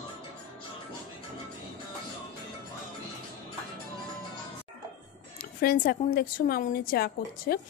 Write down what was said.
Friends, এখন দেখছো মামুনি চা করছে।